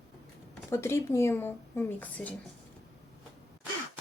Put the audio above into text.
Подрібнюємо у міксері.